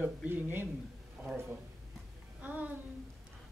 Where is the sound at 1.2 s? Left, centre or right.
Centre.